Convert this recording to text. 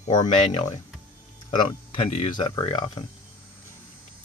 or manually. I don't tend to use that very often.